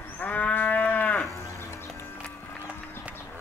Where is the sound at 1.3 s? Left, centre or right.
Left.